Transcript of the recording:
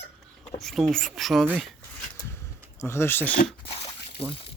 Su da buz tutmuş abi. Arkadaşlar. Lan.